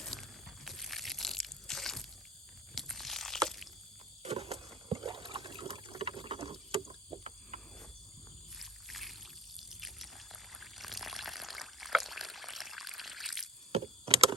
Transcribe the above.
(no speech)